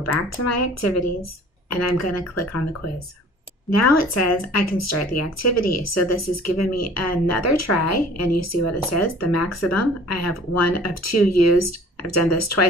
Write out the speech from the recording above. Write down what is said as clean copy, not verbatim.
Back to my activities, and I'm going to click on the quiz. Now it says I can start the activity. So this is giving me another try, and you see what it says, the maximum. I have 1 of 2 used. I've done this twice.